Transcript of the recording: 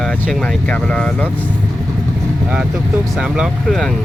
เชียงใหม่กับรถ ตุ๊กตุ๊กสามล้อเครื่อง